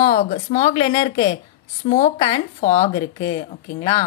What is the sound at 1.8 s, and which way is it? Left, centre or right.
Speech, left.